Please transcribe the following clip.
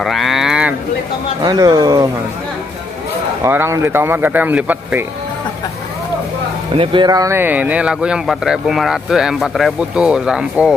Keren. Aduh. Orang beli tomat katanya beli peti. Ini viral nih, ini lagunya 4.500, 4.000 tuh sampo.